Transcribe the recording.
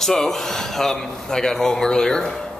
So, I got home earlier.